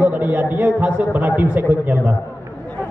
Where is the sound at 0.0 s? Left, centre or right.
Right.